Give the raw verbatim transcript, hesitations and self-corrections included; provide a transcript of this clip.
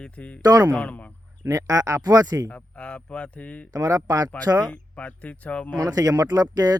થી ત્રણ મણ. ત્રણ મણ. ને આ આપવાથી આ- આ આપવાથી તમારા પાંચ છ પાંચથી પાંચથી છ મણ થઈ ગયા, મતલબ કે.